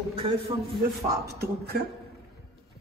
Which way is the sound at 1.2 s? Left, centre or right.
Right.